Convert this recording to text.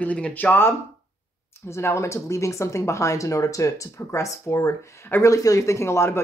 Be leaving a job. There's an element of leaving something behind in order to progress forward. I really feel you're thinking a lot about